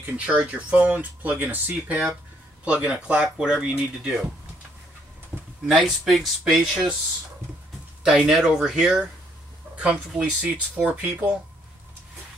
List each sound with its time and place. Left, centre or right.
0.0 s speech: centre
5.7 s speech: centre
8.0 s speech: centre